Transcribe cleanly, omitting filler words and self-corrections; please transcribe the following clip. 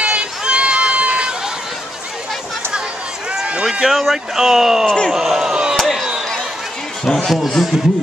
Here we go, right. Oh. That ball's incomplete.